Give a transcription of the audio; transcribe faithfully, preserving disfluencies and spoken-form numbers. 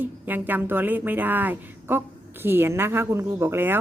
ยังจำตัวเลขไม่ได้ ก็เขียนนะคะ คุณครูบอกแล้ว